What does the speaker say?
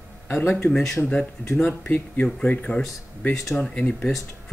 I would like to mention that do not pick your credit cards based on any best